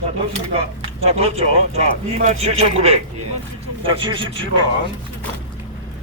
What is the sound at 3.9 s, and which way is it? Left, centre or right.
Speech, centre.